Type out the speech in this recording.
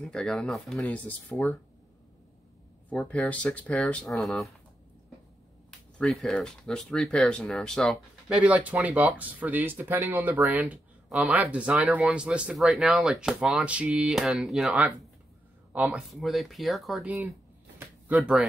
think I got enough. How many is this? Four? Four pairs, six pairs? I don't know. Three pairs. There's three pairs in there. So maybe like 20 bucks for these, depending on the brand. I have designer ones listed right now, like Givenchy, and, you know, were they Pierre Cardin? Good brand.